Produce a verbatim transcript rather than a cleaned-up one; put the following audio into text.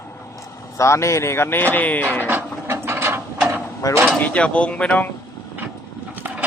สานี่นี่กันนี้นี่ ไม่รู้กี่จะวงไปน้อง